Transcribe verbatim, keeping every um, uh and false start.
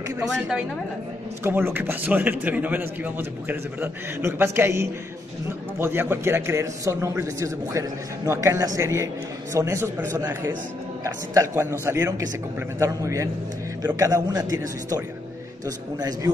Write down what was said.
Como en el T V Novelas. Como lo que pasó en el T V Novelas, que íbamos de mujeres de verdad. Lo que pasa es que ahí no podía cualquiera creer, son hombres vestidos de mujeres. No, acá en la serie son esos personajes, así tal cual nos salieron, que se complementaron muy bien, pero cada una tiene su historia. Entonces, una es viuda.